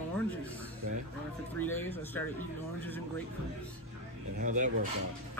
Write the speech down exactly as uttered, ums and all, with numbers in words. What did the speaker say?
Oranges. Okay. And for three days, I started eating oranges and grapefruits. And how'd that work out?